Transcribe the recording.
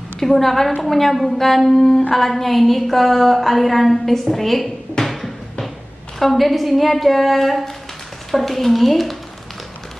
Digunakan untuk menyambungkan alatnya ini ke aliran listrik. Kemudian di sini ada seperti ini.